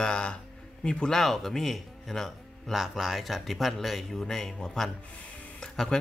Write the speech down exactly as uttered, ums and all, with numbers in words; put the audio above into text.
มีผู้ลาวก็มีเนาะหลากหลายชาติพันธุ์เลยอยู่ในหัวพัน แขวง。